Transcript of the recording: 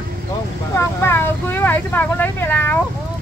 Không, bà ở quê vậy chứ bà có lấy mẹ nào?